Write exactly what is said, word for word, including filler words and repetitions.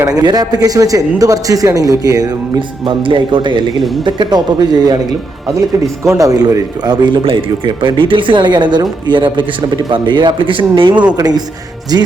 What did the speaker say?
ഈ ഒരു ആപ്ലിക്കേഷൻ വെച്ച് എന്ത് പർച്ചേസ് ചെയ്യുകയാണെങ്കിലും, okay, means monthly ആയിക്കോട്ടെ, അല്ലെങ്കിൽ എന്തൊക്കെ ടോപ്പപ്പ് ചെയ്യുകയാണെങ്കിലും അതിലൊക്കെ ഡിസ്കൗണ്ട് അവൈലബിൾ ആയിരിക്കും അവൈലബിൾ ആയിരിക്കും. ഓക്കെ, അപ്പോൾ ഡീറ്റെയിൽസ് കാണിക്കാൻ എന്തായാലും ഈ ഒരു ആപ്ലിക്കേഷനെ പറ്റി പറഞ്ഞു. ഈ ഒരു ആപ്ലിക്കേഷൻ നെയിം നോക്കണമെങ്കിൽ ജി.